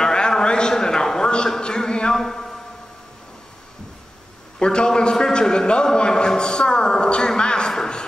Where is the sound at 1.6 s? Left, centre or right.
Left.